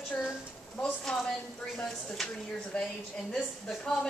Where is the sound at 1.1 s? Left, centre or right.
Centre.